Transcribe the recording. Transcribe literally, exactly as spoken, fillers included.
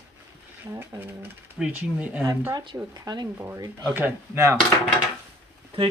Uh-oh. Reaching the end. I brought you a cutting board. Okay, now. Take